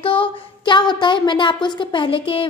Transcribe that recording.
तो क्या होता है, मैंने आपको इसके पहले के